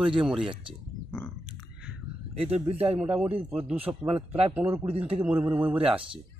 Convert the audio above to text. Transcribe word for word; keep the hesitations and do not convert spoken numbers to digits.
করে যে মরে যাচ্ছে। এই তো বিলটা মোটামুটি দু সপ্তাহ, মানে প্রায় পনেরো কুড়ি দিন থেকে মরে মরে মরে মরে আসছে।